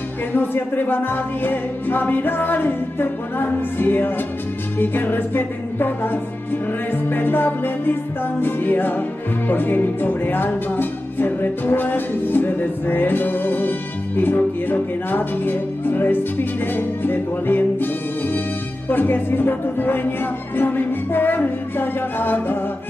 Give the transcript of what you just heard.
Que no se atreva nadie a mirarte con ansia y que respeten todas respetable distancia, porque mi pobre alma se retuerce de celos y no quiero que nadie respire de tu aliento, porque siendo tu dueña no me importa ya nada.